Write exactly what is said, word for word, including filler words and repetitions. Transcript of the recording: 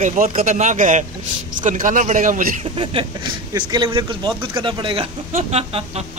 बहुत खतरनाक है, इसको निकालना पड़ेगा मुझे। इसके लिए मुझे कुछ बहुत कुछ करना पड़ेगा।